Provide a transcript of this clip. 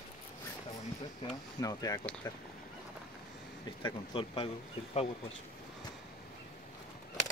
Está bonito este, ¿eh? No, te va a costar. Está con todo el power wash.